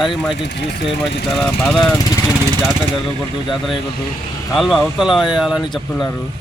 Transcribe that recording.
మాకు చూస్తే మాకు చాలా బాధ అనిపించింది. జాతర జరగకూడదు, జాతర వేయకూడదు, కాలువ అవతల వేయాలని చెప్తున్నారు.